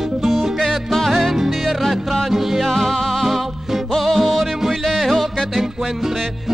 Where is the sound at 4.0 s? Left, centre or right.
Centre.